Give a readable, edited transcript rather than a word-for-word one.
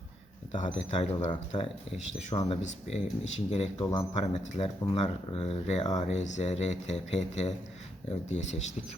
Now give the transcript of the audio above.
Daha detaylı olarak da işte şu anda biz için gerekli olan parametreler bunlar: RA, RZ, RT, PT diye seçtik.